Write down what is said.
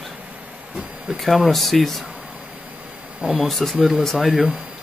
The camera sees almost as little as I do.